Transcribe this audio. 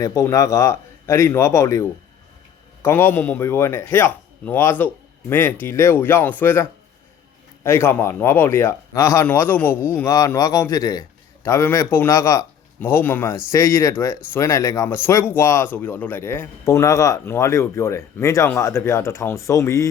ပုဏ္ဏားကအဲ့ဒီနွားပေါက်လေးကိုကောင်းကောင်းမွန်မွန်မပြောနဲ့ဟဲ့ရောက်နွားစုပ်မင်းဒီလှည်းကိုရအောင်ဆွဲစမ်း။အဲ့ခါမှာနွားပေါက်လေးကငါဟာနွားစုပ်မဟုတ်ဘူးငါနွားကောင်းဖြစ်တယ်ဒါပေမဲ့ပုဏ္ဏားကမဟုတ်မမှန်ဆဲရေးတဲ့အတွက်ဆွဲနိုင်လဲငါမဆွဲဘူးကွာဆိုပြီးတော့လုပ်လိုက်တယ်ပုဏ္ဏားကနွားလေးကိုပြောတယ်မင်းကြောင့်ငါအသပြာ1000ဆုံးပြီ။